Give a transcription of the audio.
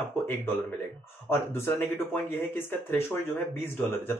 आपको $1 मिलेगा। और दूसरा नेगेटिव पॉइंट ये है कि इसका थ्रेशोल्ड जो है $20, जब